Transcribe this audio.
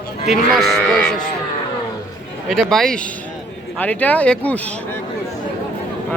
3 মাস বয়স আসছে। এটা 22 আর এটা 21।